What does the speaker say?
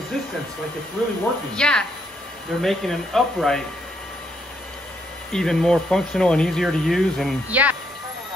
Resistance, like it's really working. Yeah. They're making an upright even more functional and easier to use and Yeah.